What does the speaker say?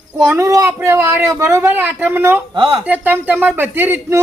કોનુરો આપણે વાર્યો બરોબર આઠમનો. હા. તે તમે તમારી બધી રીતનું.